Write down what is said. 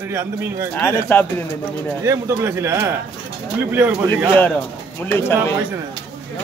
அந்த மீன் நானே சாப்பிட்டு இந்த மீனை. இதே முட்டை புள்ளாசியில் புள்ளி புள்ளியாக வரும். புள்ளி புள்ளியாக வரும். முள்ளு வச்சா.